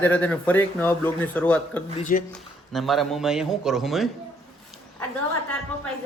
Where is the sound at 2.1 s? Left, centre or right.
Left.